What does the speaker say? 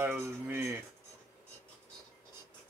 It was me.